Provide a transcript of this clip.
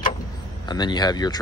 And then you have your